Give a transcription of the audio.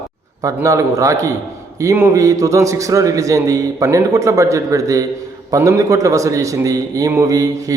14 రాఖీ. ఈ movie 2006లో release అయింది. 12 కోట్ల బడ్జెట్ పెడితే 19 కోట్ల వసూలు చేసింది. ఈ మూవీ హిట్.